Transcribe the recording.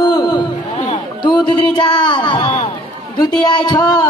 2 2 3 4, 2 3 6।